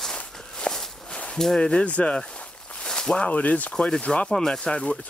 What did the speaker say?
Yeah, it is, wow, it is quite a drop on that side. It's